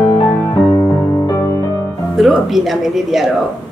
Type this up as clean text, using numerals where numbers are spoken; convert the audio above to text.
သူတို့အပြင်နာမည်လေးတွေကတော့